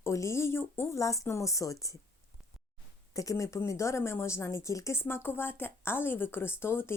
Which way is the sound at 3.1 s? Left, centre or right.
Left.